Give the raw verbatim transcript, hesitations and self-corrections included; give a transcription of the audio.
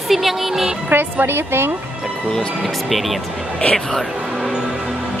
Yang ini. Chris, what do you think? The coolest experience ever.